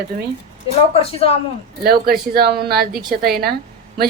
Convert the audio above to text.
तुम्ही? ते लवकर शिजावा म्हणून. लवकर शिजावा म्हणून आज दीक्षाताई ना म्हणजे.